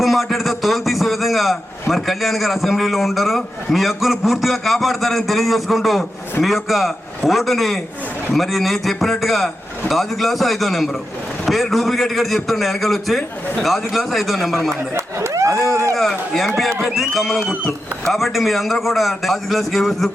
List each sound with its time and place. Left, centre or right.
0.0 s a man's voice: centre
14.8 s speech: right
15.3 s a sound: right
16.0 s a man's voice: centre